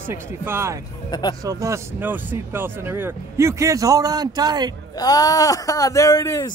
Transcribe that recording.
65. So thus, no seatbelts in the rear. You kids hold on tight. Ah, there it is.